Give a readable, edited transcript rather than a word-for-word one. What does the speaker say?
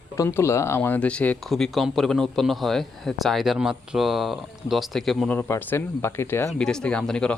Cotton তুলা আমাদের দেশে খুবই কম পরিমাণে উৎপন্ন হয়, চাহিদার মাত্র 10 থেকে 15%, বাকিটা বিদেশ থেকে আমদানি করা।